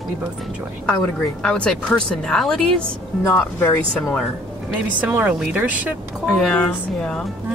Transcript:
We both enjoy. I would agree. I would say personalities, not very similar. Maybe similar leadership qualities? Yeah.